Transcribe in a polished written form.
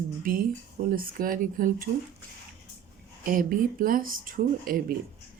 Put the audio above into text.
B whole square equal to AB plus 2AB.